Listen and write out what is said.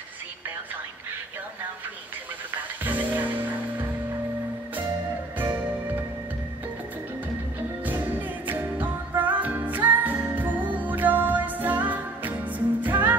Seatbelt sign. You're now free to move about the cabin. ยินดีจะต้อนรับท่านผู้โดยสารสู่ทาง